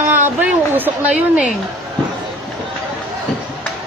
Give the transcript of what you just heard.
Nga ba yung usok na yun eh.